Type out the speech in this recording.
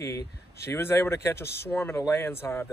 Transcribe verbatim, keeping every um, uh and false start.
She was able to catch a swarm in a Layens hive.